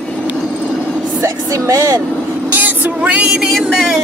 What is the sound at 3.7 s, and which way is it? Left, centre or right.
Speech, centre.